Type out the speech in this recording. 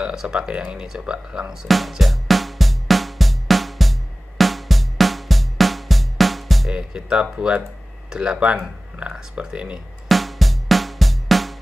Nggak usah pakai yang ini, coba langsung aja. Oke, kita buat 8. Nah, seperti ini.